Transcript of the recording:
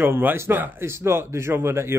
Genre. It's not the genre that you're.